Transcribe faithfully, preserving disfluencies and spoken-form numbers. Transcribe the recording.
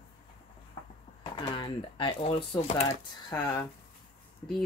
And I also got uh, these.